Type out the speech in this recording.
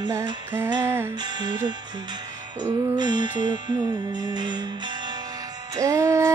Persembahkan hidupku untukmu.